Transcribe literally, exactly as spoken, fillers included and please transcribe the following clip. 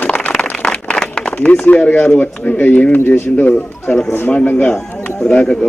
కేసీఆర్ గారు వచ్చినాక ఏమేమి చేసిండో చాలా బ్రహ్మాండంగా ఇప్పటిదాకా.